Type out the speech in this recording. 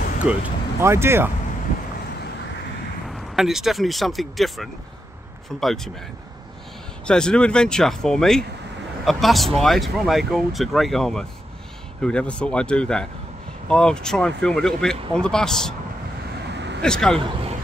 Good idea. And it's definitely something different from Boatyman. So it's a new adventure for me. A bus ride from Acle to Great Yarmouth. Who would ever thought I'd do that? I'll try and film a little bit on the bus. Let's go.